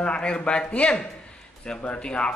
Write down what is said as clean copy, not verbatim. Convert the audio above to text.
Lahir batin. Seperti.